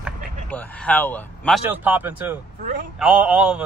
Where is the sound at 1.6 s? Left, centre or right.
Centre.